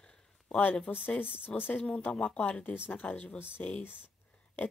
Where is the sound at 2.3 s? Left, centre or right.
Left.